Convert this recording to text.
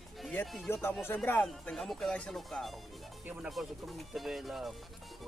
Y este y yo estamos sembrando, tengamos que dárselo caro, obligado. Dígame una cosa, ¿cómo usted ve la